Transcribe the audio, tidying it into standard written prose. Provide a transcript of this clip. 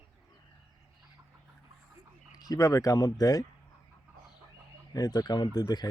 কিভাবে কামড় দেয়, এই তো কামড় দিয়ে দেখাই।